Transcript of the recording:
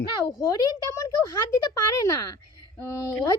না, হরিণ তেমন কেউ হাত দিতে পারে না।